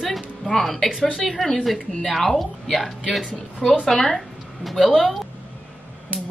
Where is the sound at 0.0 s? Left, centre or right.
Centre.